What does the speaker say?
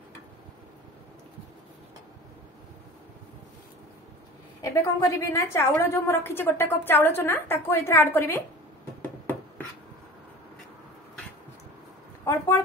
ଏବେ କଣ କରିବି ନା, ଚାଉଳ ଯୋଉ ମୁଁ ରଖିଛି 1 କପ୍ ଚାଉଳ ଚୁନା, ତାକୁ ଏଥିରେ ଆଡ୍ କରିବି। ଅଳ୍ପ ଅଳ୍ପ।